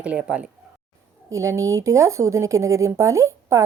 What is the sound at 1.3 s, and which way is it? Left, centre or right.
Speech, right.